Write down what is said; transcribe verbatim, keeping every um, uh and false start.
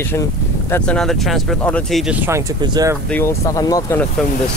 That's another transport oddity, just trying to preserve the old stuff. I'm not gonna film this.